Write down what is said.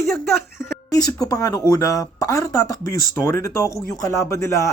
Nga. Isip ko pa nga nung una, paano tatakbo yung story nito kung yung kalaban nila